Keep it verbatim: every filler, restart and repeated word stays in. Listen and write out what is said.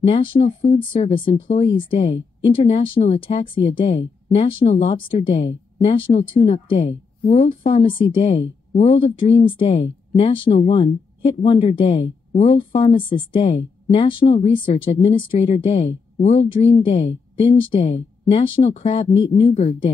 National Food Service Employees Day, International Ataxia Day, National Lobster Day, National Tune-Up Day, World Pharmacy Day, World of Dreams Day, National One Hit Wonder Day, World Pharmacist Day, National Research Administrator Day, World Dream Day, Binge Day, National Crab Meat Newburg Day.